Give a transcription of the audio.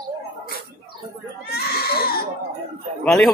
Valeu.